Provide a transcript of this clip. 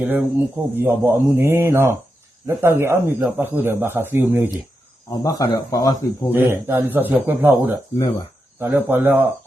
လၢမူခိၣ်ပယီၤဘီအမုၢ်န့ၣ်နီၤ, လၢတၢ်ဂ့ၢ်အါမံၤကျၢၤပၣ်ဃုာ်ဒီးဘၣ်ဃးသုးမ့ၢ်က့ၤ ဘၣ်ဃးဒီးပှၤအီသံးဖိ တၢ်လံာ်စီဆှံကွဲးဖျါအိၣ်ဒီး မ့ၢ်ဘၣ် တၢ်လၢပှၤလၢအ